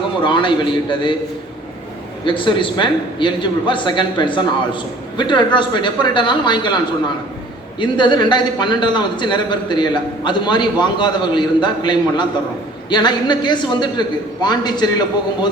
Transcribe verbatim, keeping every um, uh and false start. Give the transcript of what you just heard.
ஒரு ஆணை வெளியிட்டது. Ex-serviceman eligible for second pension also with retrospect. எப்போ ரிட்டர்னாலும் வாங்கிக்கலாம்னு சொன்னாங்க. இந்த இது ரெண்டாயிரத்தி பன்னெண்டில் தான் வந்துச்சு, நிறைய பேருக்கு தெரியலை. அது மாதிரி வாங்காதவர்கள் இருந்தால் கிளைம் பண்ணலாம், தர்றோம். ஏன்னா இன்னும் கேஸ் வந்துட்டு இருக்கு. பாண்டிச்சேரியில் போகும்போது.